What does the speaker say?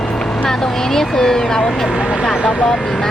มาตรงนี้นี่คือเราเห็นบรรยากาศรอบๆดีมาก